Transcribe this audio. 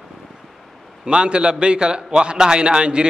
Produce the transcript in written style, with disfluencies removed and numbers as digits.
Maanta labayka wax dhahayna aan jirin.